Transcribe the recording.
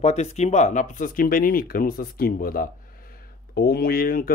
Poate schimba, n-a putut să schimbe nimic, că nu se schimbă, dar omul e încă.